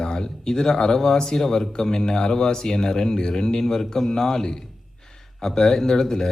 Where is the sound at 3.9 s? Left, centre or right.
Centre.